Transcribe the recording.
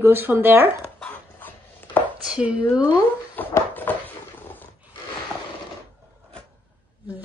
Goes from there to